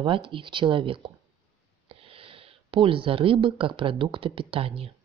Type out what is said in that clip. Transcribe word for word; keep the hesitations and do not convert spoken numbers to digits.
Их человеку. Польза рыбы как продукта питания.